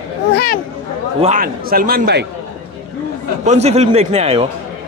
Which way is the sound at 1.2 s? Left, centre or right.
Centre.